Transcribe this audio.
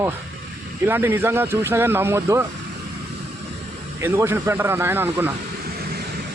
ఇలాంటి నిజంగా చూసినా కానీ నమ్మొద్దు. ఎందుకు వచ్చిన పెంటారు నాయన అనుకున్నా.